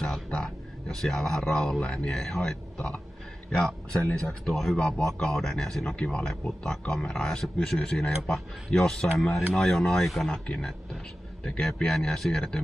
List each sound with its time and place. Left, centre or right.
0.3 s speech: centre
10.4 s speech: centre